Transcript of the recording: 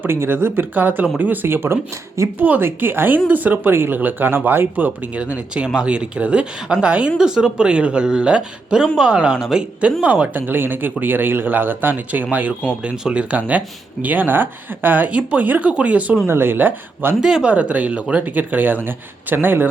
அப்படிங்கிறது பிற்காலத்தில் முடிவு செய்யப்படும். இப்போதைக்கு 5 சிறப்பு ரயில்களுக்கான வாய்ப்பு அப்படிங்கிறது நிச்சயமாக இருக்கிறது. அந்த 5 சிறப்பு ரயில்களில் பெரும்பாலானவை தென் மாவட்டங்களை இணைக்கக்கூடிய ரயில்களாகத்தான் நிச்சயமாக இருக்கும் அப்படின்னு சொல்லியிருக்காங்க. ஏன்னா இப்போ இருக்கக்கூடிய சூழ்நிலையில் வந்தே பாரத் ரயிலில் கூட டிக்கெட் கிடையாதுங்க. சென்னையிலிருந்து.